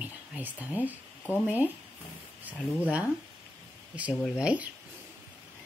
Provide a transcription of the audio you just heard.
Mira, ahí está, ¿ves? Come, saluda y se vuelve a ir.